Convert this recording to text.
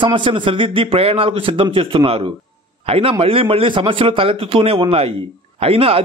సమస్యను సరిదిద్ది ప్రయాణాలకు సిద్ధం చేస్తున్నారు. అయినా మళ్లీ మళ్లీ సమస్యలు తలెత్తుతూనే ఉన్నాయి. అయినా.